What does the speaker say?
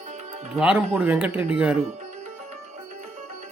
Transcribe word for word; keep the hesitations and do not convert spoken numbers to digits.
ద్వారంపూడి వెంకటరెడ్డి గారు.